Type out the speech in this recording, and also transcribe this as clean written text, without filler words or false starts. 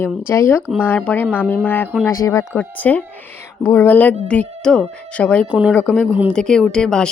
যাই হোক, মার পরে মামিমা এখন আশীর্বাদ করছে। ভোরবেলার দিক তো, সবাই কোনো রকমে ঘুম থেকে উঠে।